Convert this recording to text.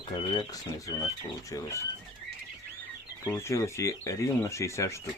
Покажу, як знизу у нас получилось. Получилось і рівно 60 штук.